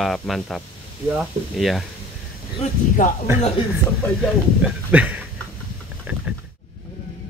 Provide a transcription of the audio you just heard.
Mantap. Ya. Iya. Rucika mengalir sampai jauh.